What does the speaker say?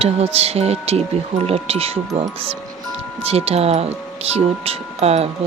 এটা হচ্ছে TV holder tissue box, যেটা কিউট আর।